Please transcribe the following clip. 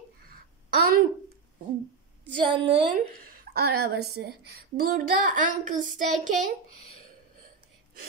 Amcanın arabası. Burada uncle's derken.